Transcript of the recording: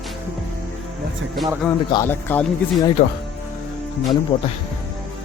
ഞാൻ ചെക്കൻ നടക്കുന്നുണ്ട്. കാലെനിക്ക് സീനായിട്ടോ, എന്നാലും പോട്ടെ.